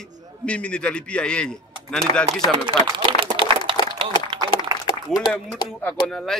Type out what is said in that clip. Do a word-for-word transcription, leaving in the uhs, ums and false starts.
Mimi nitalipia yeye na nitahakikisha amepata. Ule mtu ako na.